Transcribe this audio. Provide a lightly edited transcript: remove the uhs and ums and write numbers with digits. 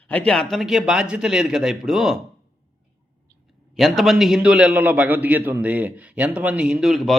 అయితే అతనికే బాధ్యత లేదు కదా. ఇప్పుడు ఎంతమంది హిందువుల ఇళ్లలో భగవద్గీత ఉంది? ఎంతమంది హిందువులకి?